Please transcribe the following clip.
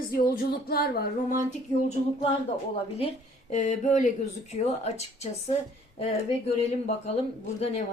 Yolculuklar var. Romantik yolculuklar da olabilir. Böyle gözüküyor açıkçası. Ve görelim bakalım burada ne var.